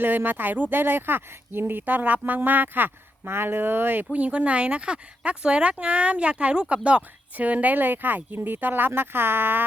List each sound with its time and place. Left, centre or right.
0.0 s speech: right